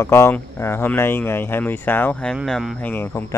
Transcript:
Bà con, hôm nay ngày 26 tháng 5 20.